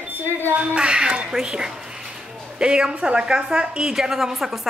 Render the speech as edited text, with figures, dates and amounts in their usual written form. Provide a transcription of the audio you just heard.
Sit her down on the counter. Right here. Ya llegamos a la casa y ya nos vamos a acostar.